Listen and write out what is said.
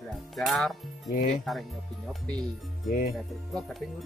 Belajar, kalih nyobi-nyobi. Lah terus kula badhe nyuwun.